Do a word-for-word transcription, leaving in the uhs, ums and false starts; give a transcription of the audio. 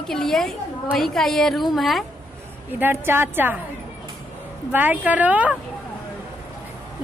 के लिए वही का ये रूम है। इधर चाचा बाय करो।